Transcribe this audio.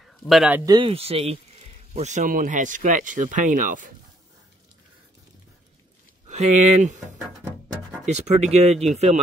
But I do see where someone has scratched the paint off. And it's pretty good. You can feel my